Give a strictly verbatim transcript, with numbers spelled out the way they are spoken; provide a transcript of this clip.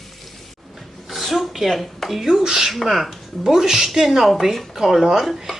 Cukier już ma bursztynowy kolor.